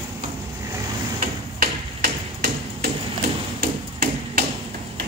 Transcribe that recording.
(no speech)